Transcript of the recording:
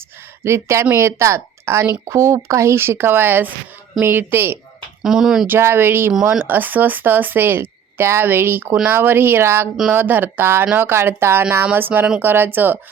रित्या मिळतात आणि खूप काही शिकावयास मिळते. म्हणून ज्यावेळी मन अस्वस्थ असेल त्यावेळी कुणावरही राग न धरता, न काढता नामस्मरण करायचं.